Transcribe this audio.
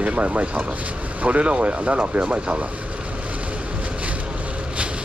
彼莫莫插啦，予你拢会，咱后壁莫插啦。